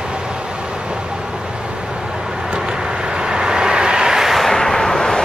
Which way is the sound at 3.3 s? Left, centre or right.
Right.